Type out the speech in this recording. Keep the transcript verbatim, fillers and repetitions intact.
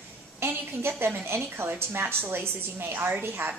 And you can get them in any color to match the laces you may already have.